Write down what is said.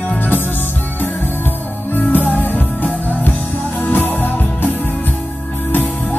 Just a scared lonely ride, but I gotta know how it feels.